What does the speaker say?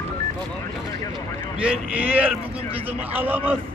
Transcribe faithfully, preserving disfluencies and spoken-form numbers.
Ben eğer bugün kızımı alamaz.